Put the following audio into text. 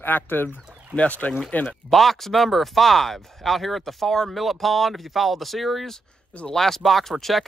Active nesting in it. Box number 5 out here at the farm, Millet Pond. If you follow the series, this is the last box we're checking.